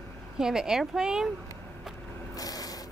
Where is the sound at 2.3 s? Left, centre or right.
Left.